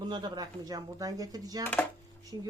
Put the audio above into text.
Bunları da bırakmayacağım. Buradan getireceğim. Çünkü